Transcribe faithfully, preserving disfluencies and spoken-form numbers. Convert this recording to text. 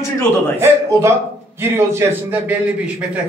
Üçüncü odadayız. Her oda giriyor içerisinde belli bir iş metre.